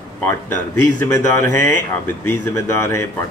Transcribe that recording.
Partner भी जिम्मेदार हैं, आबिद भी जिम्मेदार है।